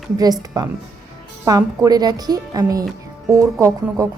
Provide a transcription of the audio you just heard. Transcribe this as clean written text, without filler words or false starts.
Breast pump করে রাখি আমি। ওর কখনো কখনো।